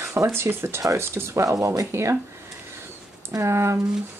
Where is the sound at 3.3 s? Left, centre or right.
Right.